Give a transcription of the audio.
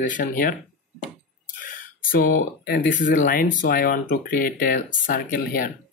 Here. So and this is a line, so I want to create a circle here.